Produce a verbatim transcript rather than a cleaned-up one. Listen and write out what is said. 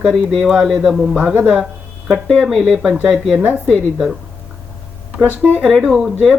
ದೇವಾಲಯದ ಮುಂಭಾಗದ ಕಟ್ಟೆಯ ಮೇಲೆ ಪಂಚಾಯಿತಿಯನ್ನು ಸೇರಿದ್ದರು. ಪ್ರಶ್ನೆ ಎರಡು, ಜಯ.